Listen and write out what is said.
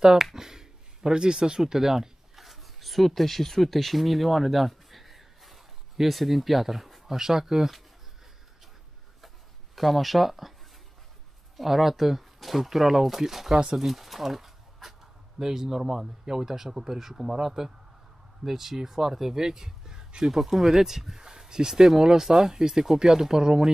Asta rezistă sute de ani. Sute și sute și milioane de ani. Iese din piatră. Așa că cam așa arată structura la o casă de aici din Normandie. Ia uite așa acoperișul cum arată. Deci e foarte vechi. Și după cum vedeți, sistemul ăsta este copiat după România.